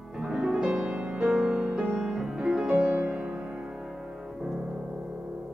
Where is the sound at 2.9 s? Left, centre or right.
Right.